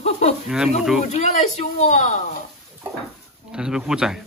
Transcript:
你看母猪，母猪要来凶我。它是不是护崽？